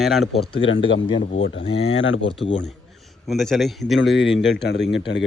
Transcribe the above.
നേരാണ് പുറത്തേക്ക് രണ്ട് കമ്പിയാണ് പോകട്ടെ, നേരാണ് പുറത്തേക്ക് പോകണേ. അപ്പോൾ എന്താ വെച്ചാൽ ഇതിനുള്ളിൽ ലിൻഡ ഇട്ടാണ് റിങ് ഇട്ടാണ്.